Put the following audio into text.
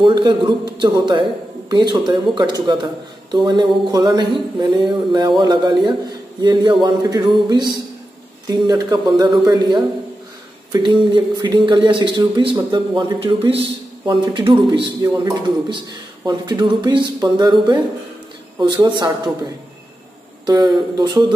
Bolt का group जो होता है, पेंच होता है, वो कट चुका था, तो मैंने वो खोला नहीं, मैंने नया हुआ लगा लिया। ये लिया 152 रुपीज़, 3 नट का 15 रुपये लिया, फिटिंग कर लिया 60 रुपीज़, मतलब 150 रुपीज़, 152 रुपीज़, ये 152 रुपीज़, 152 रुपीज़, 15 रुपये और उसके बाद 60 रुपये, तो 210।